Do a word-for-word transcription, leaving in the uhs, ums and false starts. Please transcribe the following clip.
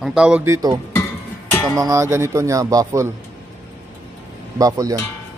Ang tawag dito sa mga ganito niya, baffle. Baffle yan.